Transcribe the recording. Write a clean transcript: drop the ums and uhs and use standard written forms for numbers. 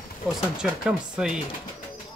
O să încercăm să-i